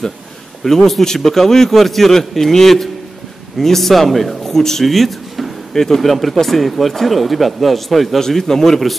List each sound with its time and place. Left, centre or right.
0.7 s a man's voice: centre
4.5 s speech: centre
4.8 s a sound: centre
5.7 s speech: centre
5.9 s speech: centre
8.2 s a man's voice: centre